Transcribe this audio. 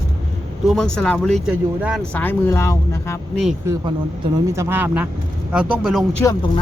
ตัวเมืองสระบุรีจะอยู่ด้านซ้ายมือเรานะครับ นี่คือถนนมิตรภาพนะ เราต้องไปลงเชื่อมตรงนั้น